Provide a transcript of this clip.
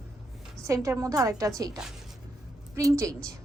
সেমটার মধ্যে আরেকটা আছে, এইটা প্রিন্ট চেঞ্জ।